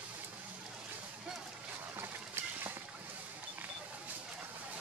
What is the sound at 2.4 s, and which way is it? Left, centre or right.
Boat, right.